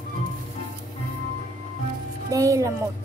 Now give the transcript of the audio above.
Đây là một.